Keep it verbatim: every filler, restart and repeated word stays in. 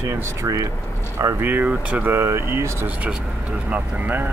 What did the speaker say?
Street. Our view to the east is just, there's nothing there.